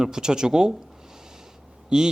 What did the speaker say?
붙여주고 이